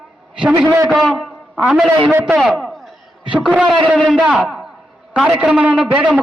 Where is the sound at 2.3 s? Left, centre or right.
Centre.